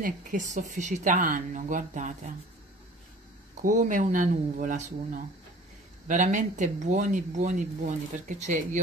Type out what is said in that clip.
Che sofficità hanno, guardate, come una nuvola sono. Veramente buoni, buoni, buoni, perché c'è gli